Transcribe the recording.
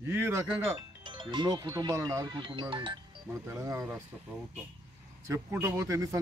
ఈ రకంగా ఎన్నో కుటుంబాలను ఆదుకుంటున్నది మన తెలంగాణ రాష్ట్ర ప్రభుత్వం. చెప్పుకుంటూ పోతే ఎన్ని.